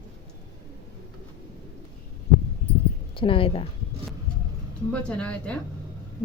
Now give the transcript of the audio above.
ಚೆನ್ನಾಗೈತಾ? ತುಂಬ ಚೆನ್ನಾಗೈತೆ.